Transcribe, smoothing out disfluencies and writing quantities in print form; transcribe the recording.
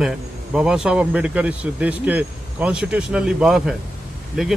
है। बाबा साहब अम्बेडकर इस देश के कॉन्स्टिट्यूशनली बाप हैं, लेकिन।